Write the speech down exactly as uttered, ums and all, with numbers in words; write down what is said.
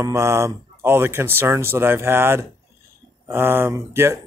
Um, all the concerns that I've had. Um, get.